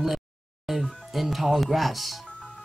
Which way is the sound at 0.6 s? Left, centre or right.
Centre.